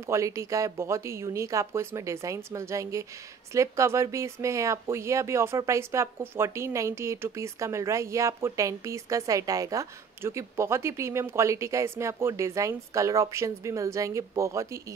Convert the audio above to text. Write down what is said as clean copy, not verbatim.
Quality का है, बहुत ही यूनिक आपको इसमें डिज़ाइंस मिल जाएंगे। स्लिप कवर भी इसमें है आपको। ये अभी ऑफर प्राइस पे आपको 1498 रुपीज़ का मिल रहा है। ये आपको 10 पीस का सेट आएगा जो कि बहुत ही प्रीमियम क्वालिटी का है। इसमें आपको designs, colour options भी मिल जाएंगे। बहुत ही।